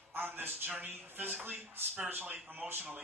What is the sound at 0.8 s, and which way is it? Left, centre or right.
Speech, right.